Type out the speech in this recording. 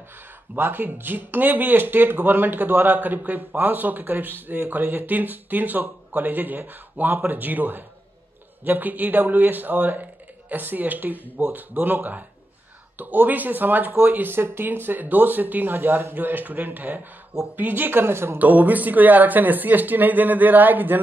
बाकी जितने भी स्टेट गवर्नमेंट के द्वारा करीब करीब 500 के करीब कॉलेज, 300 कॉलेजेज है, वहाँ पर जीरो है, जबकि EWS और SC ST both दोनों का है। तो OBC समाज को इससे 2 से 3 हजार जो स्टूडेंट है वो PG करने से, तो OBC को यह आरक्षण SC ST नहीं देने दे रहा है कि?